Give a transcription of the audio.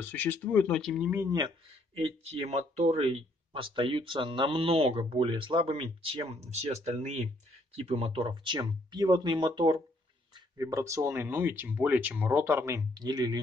Существуют, но тем не менее эти моторы остаются намного более слабыми, чем все остальные типы моторов, чем пивотный мотор вибрационный, ну и тем более, чем роторный или